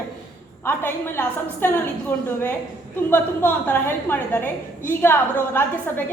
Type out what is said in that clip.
ಆ ಟೈಮಲ್ಲಿ ಆ ಸಂಸ್ಥೆನಲ್ಲಿ ಇದ್ಕೊಂಡು ತುಂಬ ತುಂಬ ಒಂಥರ ಹೆಲ್ಪ್ ಮಾಡಿದ್ದಾರೆ. ಈಗ ಅವರು ರಾಜ್ಯಸಭೆಗೆ.